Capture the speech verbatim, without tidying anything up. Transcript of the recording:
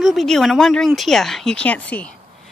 Scooby-Doo and a wandering Tia. You can't see.